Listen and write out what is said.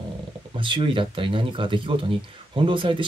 周囲だったり何か出来事に翻弄されてし